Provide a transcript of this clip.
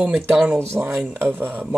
McDonald's line of